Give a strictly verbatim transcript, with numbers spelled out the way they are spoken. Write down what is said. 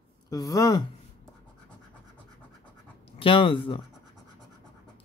vingt, quinze.